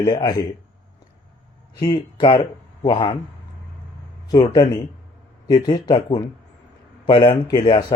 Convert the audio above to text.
आहे. ही कार वाहन चोरट्यांनी तेथेच टाकून पलायन केले असावे.